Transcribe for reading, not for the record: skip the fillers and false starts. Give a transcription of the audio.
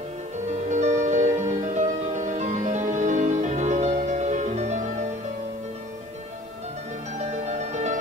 (no speech)